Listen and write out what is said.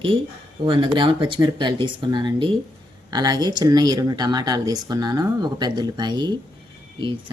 100 గ్రాముల పచ్చిమిరపకాయలు తీసుకున్నానండి. అలాగే చిన్న 2 టమాటాలు తీసుకున్నాను, ఒక పెద్ద ఉల్లిపాయ. ఈ